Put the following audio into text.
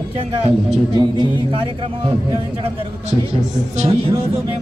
ముఖ్యంగా ఈ కార్యక్రమం నిర్వహించడం జరుగుతుంది. సో ఈరోజు మేము.